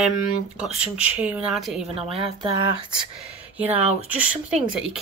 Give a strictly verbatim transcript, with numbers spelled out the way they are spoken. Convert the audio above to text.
Um, got some tuna, I didn't even know I had that. You know, just some things that you